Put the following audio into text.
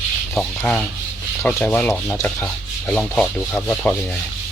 สองข้าง เข้าใจว่าหลอดน่าจะขาดเดี๋ยวลองถอดดูครับว่าถอดยังไง